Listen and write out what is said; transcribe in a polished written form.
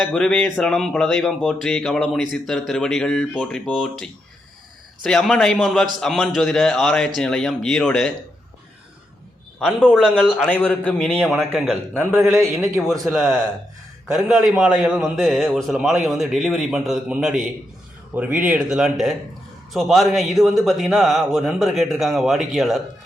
குருவே சரணம். குலதெய்வம் போற்றி. கமலமுனி சித்தர் திருவடிகள் போற்றி போற்றி. ஸ்ரீ அம்மன் ஐமோன் ஒர்க்ஸ் அம்மன் ஜோதிட ஆராய்ச்சி நிலையம், ஈரோடு. அன்பு உள்ளங்கள் அனைவருக்கும் இனிய வணக்கங்கள். நண்பர்களே, இன்றைக்கி ஒரு சில கருங்காலி மாலைகள் வந்து ஒரு சில மாலைகள் வந்து டெலிவரி பண்ணுறதுக்கு முன்னாடி ஒரு வீடியோ எடுத்துலான்ட்டு. ஸோ பாருங்கள், இது வந்து பார்த்திங்கன்னா ஒரு நண்பர் கேட்டிருக்காங்க, வாடிக்கையாளர்.